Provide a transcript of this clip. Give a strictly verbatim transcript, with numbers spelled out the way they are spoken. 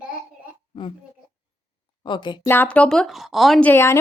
Okay, laptop on ചെയ്യാനും.